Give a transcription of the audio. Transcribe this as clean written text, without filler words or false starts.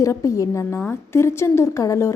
சிறப்பு என்னன்னா, திருச்செந்தூர் கடலோர.